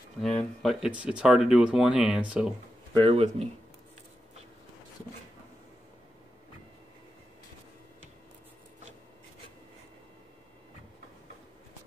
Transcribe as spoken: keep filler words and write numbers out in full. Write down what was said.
And like it's, it's hard to do with one hand, so bear with me. So.